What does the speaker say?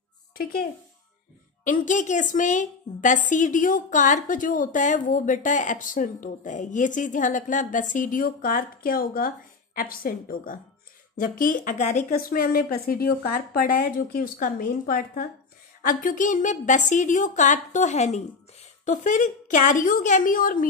ठीक है, इनके केस में बेसिडियोकार्प जो होता है वो बेटा एब्सेंट होता है, ये चीज ध्यान रखना, बेसिडियोकार्प क्या होगा, एब्सेंट होगा। जबकि अगैरिकस में हमने बेसिडियोकार्प पढ़ा है जो कि उसका मेन पार्ट था। अब क्योंकि इनमें बेसिडियोकार्प तो है नहीं, तो फिर कैरियोगैमी और